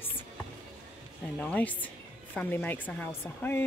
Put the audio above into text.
They're nice. Family makes a house a home.